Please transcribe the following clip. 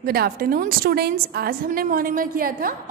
Good afternoon students. आज हमने morning में किया था।